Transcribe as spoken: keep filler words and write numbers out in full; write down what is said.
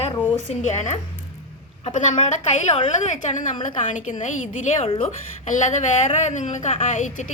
റോസിന്റെയാണ്. അപ്പോൾ നമ്മളുടെ കയ്യിലുള്ളത് വെച്ചാണ് നമ്മൾ കാണിക്കുന്നത്, ഇതിലേ ഉള്ളൂ. അല്ലാതെ വേറെ നിങ്ങൾ അയച്ചിട്ട്.